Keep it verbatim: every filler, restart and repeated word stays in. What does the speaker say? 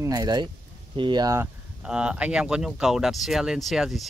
Ngày đấy thì à, à, anh em có nhu cầu đặt xe lên xe thì.